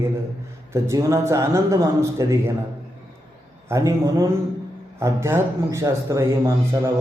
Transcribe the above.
गेलं तर जीवनाचा आनंद माणूस कधी घेणार? आणि म्हणून अध्यात्मशास्त्र हे माणसाला.